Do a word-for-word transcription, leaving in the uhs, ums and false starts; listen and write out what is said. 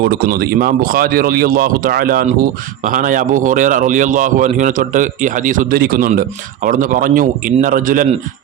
കൊടുക്കുന്നത്. ഇമാം ബുഖാരി റളിയല്ലാഹു തആല അൻഹു മഹാനായ അബൂ ഹുറൈറ റളിയല്ലാഹു അൻഹുവിനെ തൊട്ട് ഈ ഹദീസ് ഉദ്ധരിക്കുന്നുണ്ട്. അവിടുന്ന് പറഞ്ഞു, ഇന്ന റജുലൻ.